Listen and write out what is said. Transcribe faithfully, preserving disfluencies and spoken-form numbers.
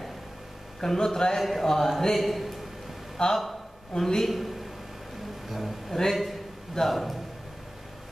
Cannot write uh, read up, only Down. Read down.